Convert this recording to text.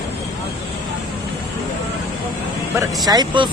बरं, शाही.